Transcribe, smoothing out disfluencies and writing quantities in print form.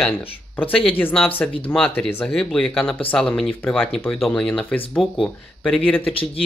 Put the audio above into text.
Звичайно ж, про це я дізнався від матері загиблої, яка написала мені в приватні повідомлення на Фейсбуку перевірити, чи